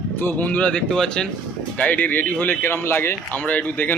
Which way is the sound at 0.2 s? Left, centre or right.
Left.